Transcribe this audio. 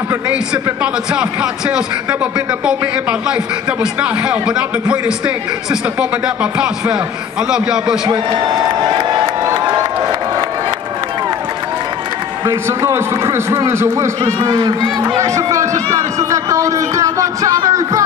Grenades, sipping Molotov cocktails. Never been a moment in my life that was not hell, but I'm the greatest thing since the moment that my pops fell. I love y'all, Bushwick. Make some noise for Chris Rivers and Whispers, man. Make some noise for Statik Selektah, holding it down one time, everybody.